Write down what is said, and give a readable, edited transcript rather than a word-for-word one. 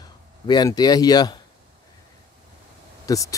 Während der hier das